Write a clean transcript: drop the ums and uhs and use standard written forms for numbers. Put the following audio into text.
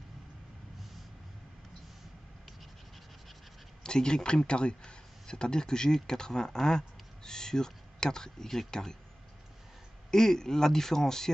C'est y prime carré. C'est-à-dire que j'ai 81 sur 4y carré. Et la différentielle.